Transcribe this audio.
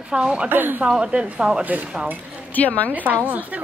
Farve, og den farve, og den farve, og den farve. De har mange farver.